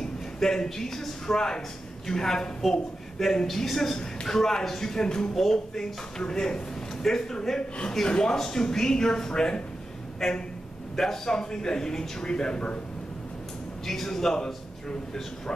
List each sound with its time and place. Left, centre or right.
0.0 s a man's voice: centre
3.4 s speech: centre
10.2 s speech: centre
13.8 s speech: centre